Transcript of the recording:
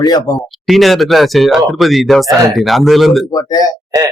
வழியா போவோம். டி நகர் இருக்கிற திருப்பதி தேவஸ்தானம் அந்த இதுல இருந்து கோட்டை.